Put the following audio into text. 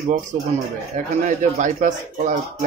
Box open হবে। এখানে এটা বাইপাস।